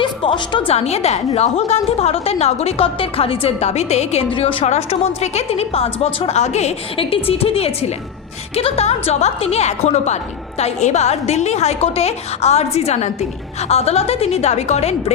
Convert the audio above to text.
স্পষ্ট জানিয়ে দেন, রাহুল গান্ধী ভারতের নাগরিকত্বের খারিজের দাবিতে কেন্দ্রীয় স্বরাষ্ট্রমন্ত্রীকে তিনি 5 বছর আগে একটি চিঠি দিয়েছিলেন, কিন্তু তার জবাব তিনি এখনও পাননি। তাই এবার দিল্লি হাইকোর্টে আর্জি জানান তিনি। আদালতে তিনি দাবি করেন,